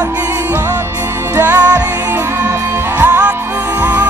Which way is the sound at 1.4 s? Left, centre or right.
Right.